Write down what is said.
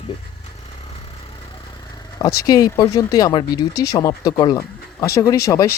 আজকে এই পর্যন্তই আমার ভিডিওটি সমাপ্ত করলাম। আশা করি সবাই।